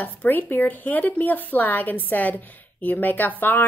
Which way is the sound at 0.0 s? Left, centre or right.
Left.